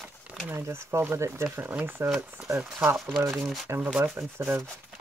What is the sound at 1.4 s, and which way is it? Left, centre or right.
Speech, right.